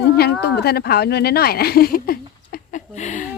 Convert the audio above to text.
ยังตุ้มบ่ทันได้เผาอยู่น้อยๆนะ